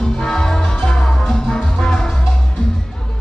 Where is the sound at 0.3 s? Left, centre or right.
Centre.